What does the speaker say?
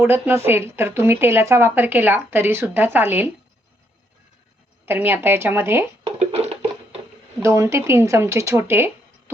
आवडत नसेल तर तुम्ही तेलाचा वापर केला तरीसुद्धा चालेल. तर मी आता याच्यामध्ये 2 ते 3 चमचे छोटे.